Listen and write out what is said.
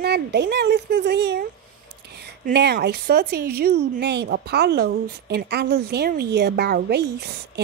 They not listening to him. Now, a certain Jew named Apollos, an Alexandria by race,